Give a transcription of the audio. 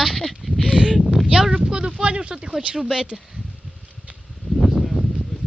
Я вже, походу, поняв, що ти хочеш робити.